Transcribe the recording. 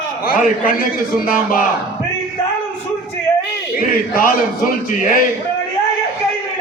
மறு கண்ணுக்கு சுண்ணாம்பா. பிரித்தாளும் சூழ்ச்சியை. பிரித்தாளும் சூழ்ச்சியை. உடனடியாக கைவிடு.